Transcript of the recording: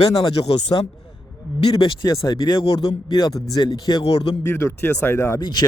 Ben alacak olsam 1.5 TSI 1'e koydum. 1.6 dizel 2'ye koydum. 1.4 TSI'de abi 2'ye.